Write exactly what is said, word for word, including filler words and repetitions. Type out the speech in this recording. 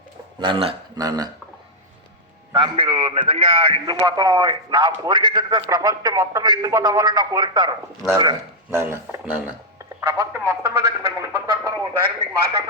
నాన్న నాన్న. సార్ మీరు నిజంగా హిందూ మతం, నా కోరిక ఏంటంటే సార్, ప్రపంచం మొత్తం హిందూ మతం అవ్వాలని నా కోరిక సార్. నాన్న నాన్న నాన్న. ప్రపంచం మొత్తం మీద మిమ్మల్ని ఇబ్బంది పెడతాను, ఒకసారి మీకు మాట్లాడతాను.